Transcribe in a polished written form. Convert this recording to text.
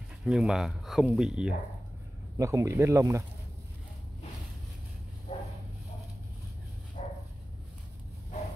Nhưng mà nó không bị bết lông đâu.